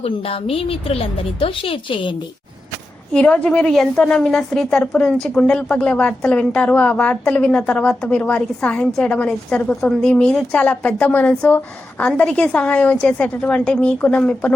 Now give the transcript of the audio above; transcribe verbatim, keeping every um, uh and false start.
తప్పకుండా మీ మిత్రులందరితో షేర్ చేయండి. ఈరోజు మీరు ఎంతో నమ్మిన స్త్రీ తరపు నుంచి గుండెలు పగిలే వార్తలు వింటారు. ఆ వార్తలు విన్న తర్వాత మీరు వారికి సహాయం చేయడం అనేది జరుగుతుంది. మీది చాలా పెద్ద మనసు, అందరికీ సహాయం చేసేటటువంటి మీకున్న మెప్పును.